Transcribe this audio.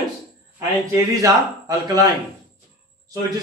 And cherries are alkaline. So it is.